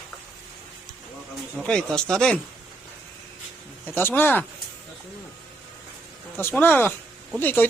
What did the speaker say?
Okay, taas natin. Eh, taas mo na. Taas mo na. Kundi ikaw.